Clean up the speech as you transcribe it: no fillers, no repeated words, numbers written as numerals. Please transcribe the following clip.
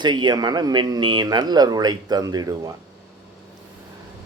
செய்ய மனமெண்ணி நல்லருளை தந்திடுவான்.